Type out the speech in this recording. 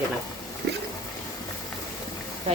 Lang.